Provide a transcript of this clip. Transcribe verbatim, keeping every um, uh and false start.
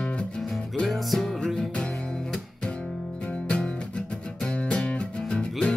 Glycerine.